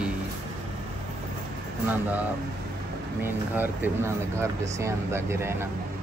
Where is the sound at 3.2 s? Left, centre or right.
Centre.